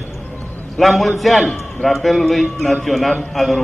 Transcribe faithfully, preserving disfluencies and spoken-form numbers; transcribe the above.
La mulți ani drapelului național al României!